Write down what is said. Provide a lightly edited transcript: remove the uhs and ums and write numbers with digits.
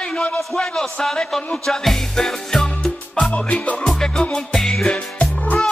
Y nuevos juegos haré con mucha diversión. Favorito ruge como un tigre.